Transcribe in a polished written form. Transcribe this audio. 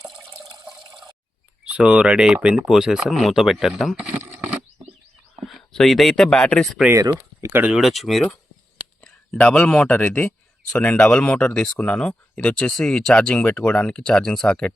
So ready అయిపోయింది, పోసేసాం, మూత పెట్టేద్దాం. సో ఇదైతే బ్యాటరీ స్ప్రేయరు, ఇక్కడ చూడొచ్చు మీరు, డబల్ మోటార్ ఇది. సో నేను డబల్ మోటార్ తీసుకున్నాను. ఇది వచ్చేసి ఛార్జింగ్ పెట్టుకోవడానికి ఛార్జింగ్ సాకెట్.